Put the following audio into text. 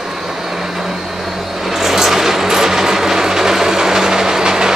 (no speech)